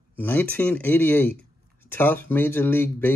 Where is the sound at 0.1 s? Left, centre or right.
Centre.